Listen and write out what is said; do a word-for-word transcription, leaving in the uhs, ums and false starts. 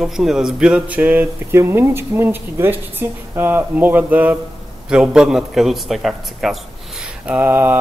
Изобщо не разбират, че такива мънички, мънички грешчици а, могат да преобърнат каруцата, както се казва. А,